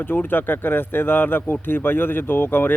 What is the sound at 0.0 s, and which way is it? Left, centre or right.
A man's voice, left.